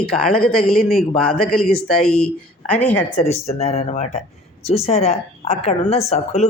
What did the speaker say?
కాళ్ళకు తగిలి నీకు బాధ కలిగిస్తాయి అని హెచ్చరిస్తున్నారనమాట. చూసారా, అక్కడున్న సఖులు.